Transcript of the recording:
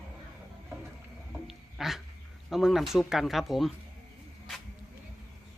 อ่ะมาเมืองน้ำซุปกันครับผม